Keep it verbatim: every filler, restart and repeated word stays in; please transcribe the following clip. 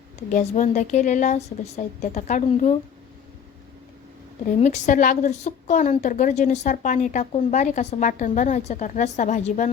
तर गॅस बंद केलेला, सगळं साहित्य आता काढून घेऊ. तर हे मिक्सरला अगोदर सुक्कं, नंतर गरजेनुसार पाणी टाकून बारीक असं वाटण बनवायचं, कारण रस्सा भाजी बनव.